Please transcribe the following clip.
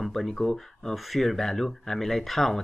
कम्पनीको fair value हामीलाई थाहा।